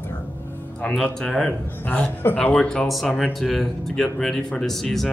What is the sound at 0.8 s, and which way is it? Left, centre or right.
Speech, centre.